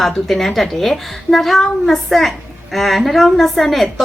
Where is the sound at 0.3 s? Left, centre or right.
Centre.